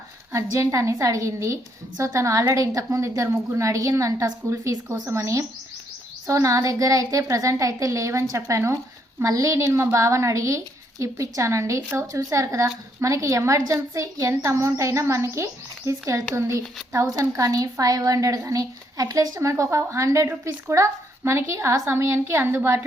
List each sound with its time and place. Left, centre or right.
0.3 s a woman's voice: right